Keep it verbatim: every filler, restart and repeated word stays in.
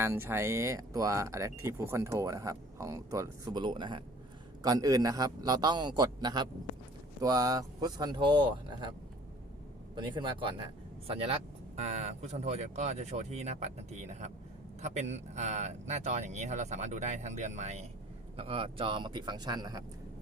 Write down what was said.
การใช้ตัว Adaptive Cruise Control นะครับ ของตัว Subaru นะฮะ ก่อนอื่นนะครับ เราต้องกดนะครับ ตัว Cruise Control นะครับ ตัวนี้ขึ้นมาก่อนนะสัญลักษณ์อ่า Cruise Control จะก็จะโชว์ที่หน้าปัดทันทีนะครับ ถ้าเป็นอ่าหน้าจออย่างนี้ครับเราสามารถดูได้ทั้งเดือนไมล์แล้วก็จอ Multifunction นะครับ